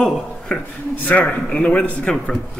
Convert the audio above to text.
Oh, sorry, I don't know where this is coming from.